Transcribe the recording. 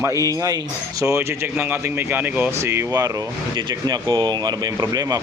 Maingay. So, i-check ng ating mekaniko, si Waro. I-check niya kung ano ba yung problema.